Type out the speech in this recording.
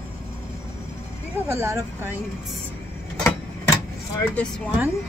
We have a lot of kinds. Or this one.